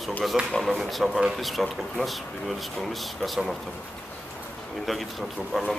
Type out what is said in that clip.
ზოგადად პარლამენტის აპარატის მზადყოფნას პირველი სხდომის გასამართავად. მინდა გითხრათ, რომ.